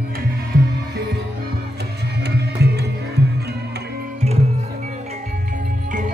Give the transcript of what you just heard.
(no speech)